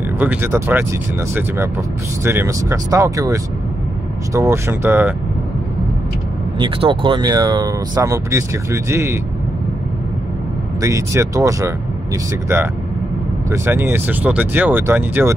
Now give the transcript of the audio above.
Выглядит отвратительно. С этим я все время сталкиваюсь, что, в общем-то, никто, кроме самых близких людей, да и те тоже не всегда. То есть они, если что-то делают, то они делают.